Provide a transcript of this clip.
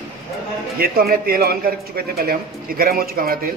ये तो हमने तेल ऑन कर चुके थे पहले, हम ये गर्म हो चुका हमारा तेल।